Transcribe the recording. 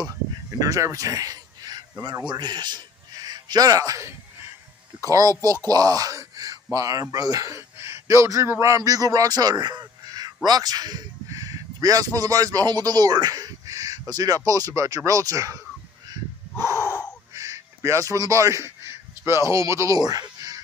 Endures everything, no matter what it is. Shout out to Carl Fuqua, my iron brother. Dale Dreamer, Brian Bugle, Rocks Hunter. Rocks, to be asked for the bodies, but home with the Lord. I see that post about your relative. To be asked from the body, it's about home with the Lord.